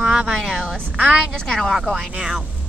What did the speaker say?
On my nose. I'm just gonna walk away now.